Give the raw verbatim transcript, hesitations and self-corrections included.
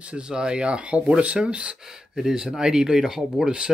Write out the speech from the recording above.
This is a uh, hot water service. It is an eighty litre hot water service.